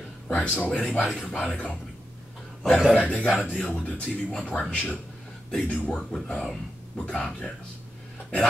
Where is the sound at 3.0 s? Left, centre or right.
Left.